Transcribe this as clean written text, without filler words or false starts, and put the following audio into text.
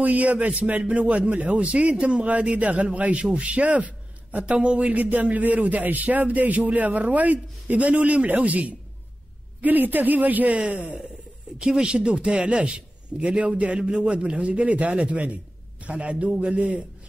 شوية بعد سمع البنوات من الحسين، تم غادي داخل بغى يشوف الشاف، الطوموبيل قدام البيرو تاع الشاف، بدا يشوف ليها في الرويد يبانوا لي من الحسين. قال لي انت كيفاش شدوك انت علاش؟ قال لي اودي على البنوات من الحسين. قال لي تعالى تبعني. دخل عندو قال لي.